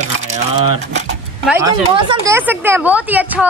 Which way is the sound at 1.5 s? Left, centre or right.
Centre.